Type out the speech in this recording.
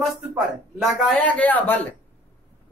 वस्तु पर लगाया गया बल।